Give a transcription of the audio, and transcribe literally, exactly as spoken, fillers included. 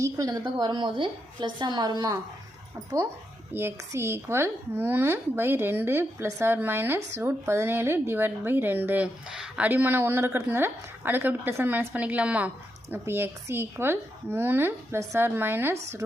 Equal அந்த பக்கம் வரும்போது ப்ளஸ்ஸாக மாறுமா? அப்போது எக்ஸ் ஈக்குவல் மூணு பை ரெண்டு plus R minus root பதினேழு டிவைட் பை ரெண்டு. அடிமானம் ஒன்று இருக்கிறதுனால அடுக்கு அப்படி plus R minus பண்ணிக்கலாமா? அப்போ எக்ஸ் ஈக்குவல் மூணு plus R minus.